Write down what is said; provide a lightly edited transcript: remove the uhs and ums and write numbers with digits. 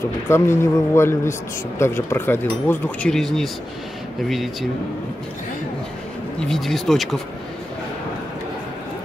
Чтобы камни не вываливались, чтобы также проходил воздух через низ, видите, и в виде листочков.